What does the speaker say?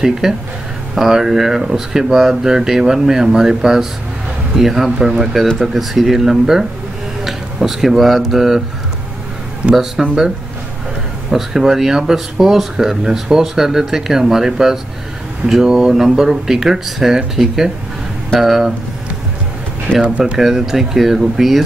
ठीक है। और उसके बाद डे 1 में हमारे पास यहाँ पर मैं कह देता हूँ कि सीरियल नंबर, उसके बाद बस नंबर, उसके बाद यहाँ पर सपोज कर लेते कि हमारे पास जो number of tickets है, ठीक है, यहाँ पर कह देते हैं कि रुपीज़।